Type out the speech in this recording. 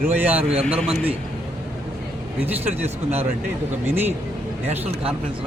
2600 మంది రిజిస్టర్ చేసుకున్నారు అంటే ఇది ఒక mini national conference.